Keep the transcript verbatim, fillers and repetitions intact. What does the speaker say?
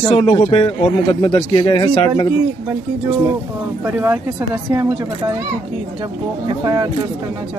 सौ लोगों पे और मुकदमे दर्ज किए गए हैं, साठ बल्कि बल्कि जो परिवार के सदस्य हैं मुझे बता रहे थे कि जब वो F I R दर्ज करना चाहते।